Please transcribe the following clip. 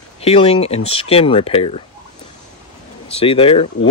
Healing and skin repair. See there?